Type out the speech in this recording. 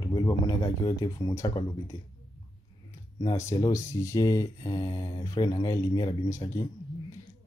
Boli bamonakaki oyo te, Fumu Nsaku alobi te na selo sujet frère na ngai Lumière abimisaki.